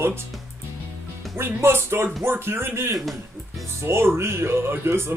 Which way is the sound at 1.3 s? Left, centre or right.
Right.